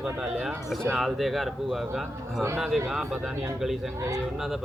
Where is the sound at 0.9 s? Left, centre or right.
Centre.